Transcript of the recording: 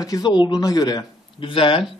Merkezi olduğuna göre. Güzel.